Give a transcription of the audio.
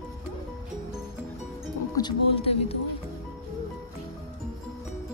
कुछ बोलते भी तो।